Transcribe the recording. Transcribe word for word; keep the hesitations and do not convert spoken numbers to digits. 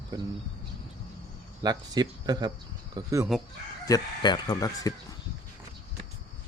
เป็น หลักสิบนะครับ ก็คือหกเจ็ดแปดครับหลักสิบ